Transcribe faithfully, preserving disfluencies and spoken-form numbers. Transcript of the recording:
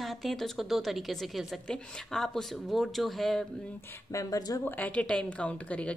चाहते हैं तो इसको दो तरीके से खेल सकते हैं आप। उस वो जो है मेंबर जो है वो एट ए टाइम काउंट करेगा।